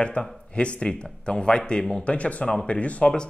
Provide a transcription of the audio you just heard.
Restrita. Então vai ter montante adicional no período de sobras.